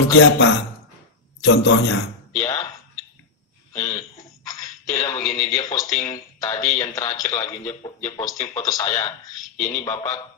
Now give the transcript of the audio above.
Apa? Contohnya? Ya. Dia bilang begini, dia posting tadi yang terakhir lagi, dia posting foto saya. Ini Bapak.